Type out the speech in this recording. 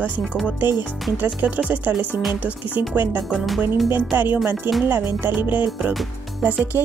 A 5 botellas, mientras que otros establecimientos que sí cuentan con un buen inventario mantienen la venta libre del producto. La sequía.